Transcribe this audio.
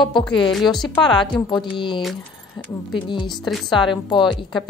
Dopo che li ho separati un po' di strizzare un po' i capelli.